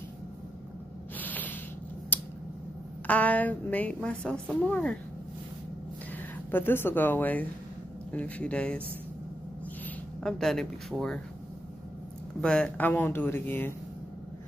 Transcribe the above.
I made myself some more. But this will go away in a few days. I've done it before, but I won't do it again.